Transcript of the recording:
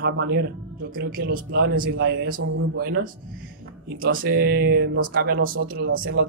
Manera. Yo creo que los planes y las ideas son muy buenas, entonces nos cabe a nosotros hacer la